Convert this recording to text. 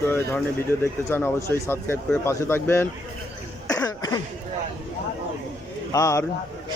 এই ধরনের ভিডিও দেখতে চান অবশ্যই সাবস্ক্রাইব করে পাশে থাকবেন। আর